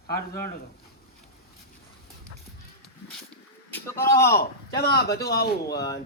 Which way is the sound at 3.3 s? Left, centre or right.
Centre.